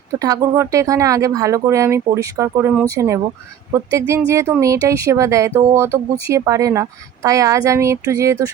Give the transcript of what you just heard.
তো ঠাকুরঘরটা এখানে আগে ভালো করে আমি পরিষ্কার করে মুছে নেব। প্রত্যেক দিন যেহেতু মেয়েটাই সেবা দেয়, তো ও অত গুছিয়ে পারে না, তাই আজ আমি একটু যেহেতু।